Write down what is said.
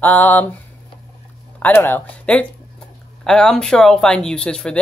I don't know. I'm sure I'll find uses for this.